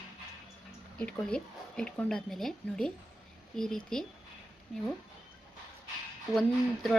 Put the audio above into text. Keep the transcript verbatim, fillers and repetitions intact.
ಇಟ್ಕೊಳ್ಳಿ. ಇಟ್ಕೊಂಡಾದ್ಮೇಲೆ ನೋಡಿ, ಈ ರೀತಿ ನೀವು ಒಂದ್ರೊಳಗೆ.